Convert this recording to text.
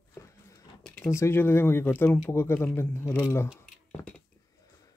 Entonces yo le tengo que cortar un poco acá también, a los lados.